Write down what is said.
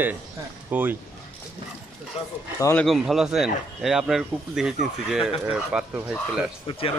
কই? আসসালামু আলাইকুম, ভালো আছেন? এই আপনার কুকুর দেখে চিনছি যে পার্থ ভাই চলে আসছে।